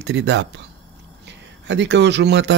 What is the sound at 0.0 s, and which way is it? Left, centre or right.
Speech, right.